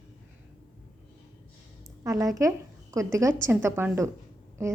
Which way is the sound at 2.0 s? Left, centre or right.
Centre.